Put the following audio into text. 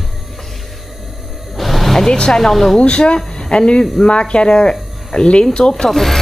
En dit zijn dan de hoezen. En nu maak jij er lint op dat het